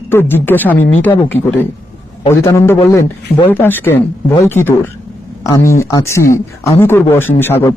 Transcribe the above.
তোর জিজ্ঞাসা আমি মিটাবো কি করে? অদ্বৈতানন্দ বললেন, ভয় পাস কেন? ভয় কি তোর? আমি আছি, আমি করবো অসীম সাগর।